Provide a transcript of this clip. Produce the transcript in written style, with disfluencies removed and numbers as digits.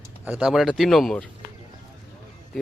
আচ্ছা, তারপরে এটা 3 নম্বর।